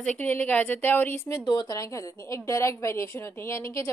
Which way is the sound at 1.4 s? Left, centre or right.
Left.